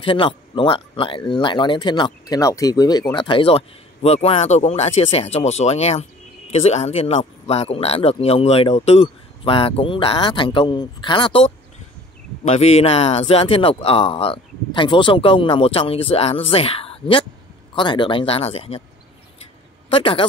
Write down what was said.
Thiên Lộc, đúng không ạ? Lại nói đến Thiên Lộc. Thiên Lộc thì quý vị cũng đã thấy rồi. Vừa qua tôi cũng đã chia sẻ cho một số anh em cái dự án Thiên Lộc và cũng đã được nhiều người đầu tư và cũng đã thành công khá là tốt. Bởi vì là dự án Thiên Lộc ở thành phố Sông Công là một trong những cái dự án rẻ nhất, có thể được đánh giá là rẻ nhất. Tất cả các